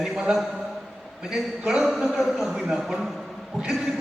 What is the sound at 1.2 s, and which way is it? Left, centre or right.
A man's voice, centre.